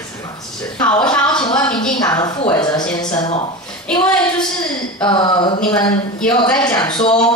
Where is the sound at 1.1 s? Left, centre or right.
Centre.